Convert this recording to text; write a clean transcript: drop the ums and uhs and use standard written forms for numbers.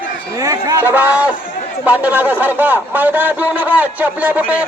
शबास, पाठीमागं सारखा मैदानात येऊ नका, चपल्या बुटे.